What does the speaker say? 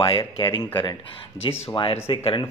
Wire carrying current, जिस wire से current.